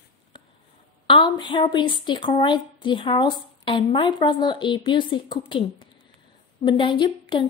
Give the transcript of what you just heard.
I'm helping decorate the house and my brother is busy cooking. Mình đang giúp trang.